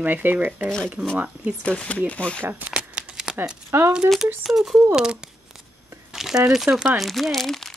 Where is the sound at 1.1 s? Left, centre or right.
Right.